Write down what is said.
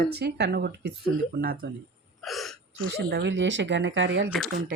వచ్చి కన్ను కొట్టిపిస్తుంది ఇప్పుడు నాతోని. చూసిండ్రా వీళ్ళు చేసే ఘనకార్యాలు గిట్లుంటాయి.